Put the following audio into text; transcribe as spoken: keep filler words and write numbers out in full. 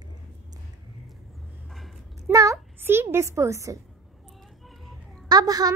Now seed dispersal. अब हम।